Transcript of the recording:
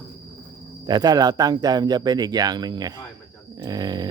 แต่ถ้าเราตั้งใจมันจะเป็นอีกอย่างหนึ่งไง ใช่มันจะ เออ